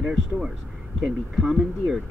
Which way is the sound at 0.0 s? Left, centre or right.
Centre.